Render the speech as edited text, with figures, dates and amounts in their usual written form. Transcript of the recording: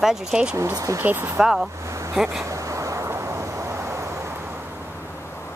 Vegetation just in case he fell.